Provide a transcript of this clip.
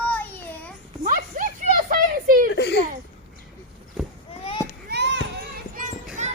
İyi. Maç bitiyor sayın seyirciler. Evet ve.